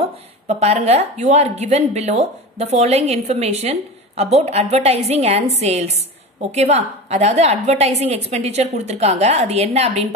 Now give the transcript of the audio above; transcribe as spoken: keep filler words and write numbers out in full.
இப்போ பாருங்க, you are given below the following information about advertising and sales. ஓகேவா? அதாவது அட்வர்டைசிங் எக்ஸ்பெண்டிச்சர் கொடுத்துருக்காங்க, அது என்ன அப்படின்னு.